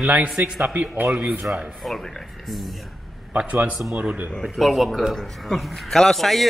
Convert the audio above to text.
Inline 6 tapi all wheel drive. All wheel drive, yes. Pacuan semua roda. Paul Walker. Kalau saya